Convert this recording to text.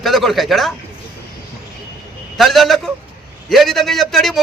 పెద్ద కొడుకు అవుతాడా? తల్లిదండ్రులకు ఏ విధంగా చెప్తాడు?